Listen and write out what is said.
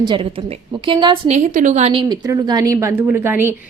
జరుగుతుంది. ముఖ్యంగా స్నేహితులు కానీ, మిత్రులు కానీ, బంధువులు కానీ